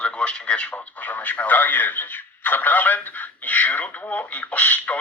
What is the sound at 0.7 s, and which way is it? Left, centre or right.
Speech, left.